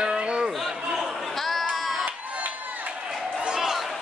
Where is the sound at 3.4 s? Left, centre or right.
Centre.